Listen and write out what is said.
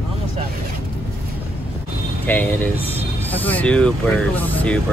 Almost out of it. Okay, it is super, super